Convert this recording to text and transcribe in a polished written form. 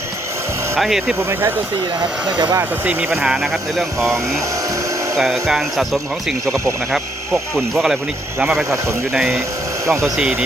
สาเหตุที่ผมไม่ใช้ตัว C นะครับ เนื่องจากว่าตัว C มีปัญหานะครับในเรื่องของ การสะสมของสิ่งสกปรกนะครับ พวกฝุ่นพวกอะไรพวกนี้สามารถไปสะสมอยู่ในร่องตัว C นี้